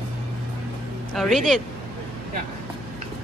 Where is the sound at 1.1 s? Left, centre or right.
Centre.